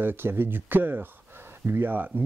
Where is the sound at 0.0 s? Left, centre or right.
Right.